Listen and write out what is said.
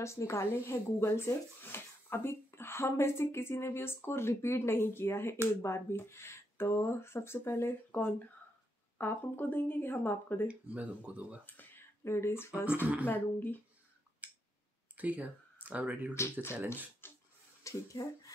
निकाले हैं गूगल से। अभी हम में से किसी ने भी उसको रिपीट नहीं किया है एक बार भी। तो सबसे पहले कौन, आप हमको देंगे कि हम आपको दें? मैं तुमको दूंगा। लेडीज फर्स्ट, मैं दूंगी। ठीक है, I am ready to take the challenge. ठीक है।